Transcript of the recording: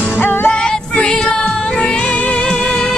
And let freedom ring.